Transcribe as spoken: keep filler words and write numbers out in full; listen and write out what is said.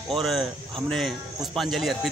और हमने पुष्पांजलि अर्पित।